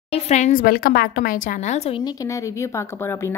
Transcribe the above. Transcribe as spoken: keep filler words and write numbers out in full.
Hi friends, welcome back to my channel. So இன்றைக்கி என்ன review பார்க்க போகிறோம் அப்படின்னா,